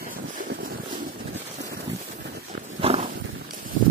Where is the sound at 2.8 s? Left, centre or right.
Right.